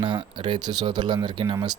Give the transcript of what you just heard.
రైతు సోదరులందరికీ నమస్తే.